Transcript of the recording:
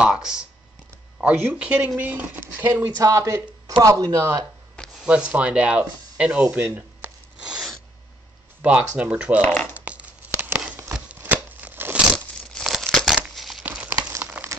Box. Are you kidding me? Can we top it? Probably not. Let's find out and open box number 12.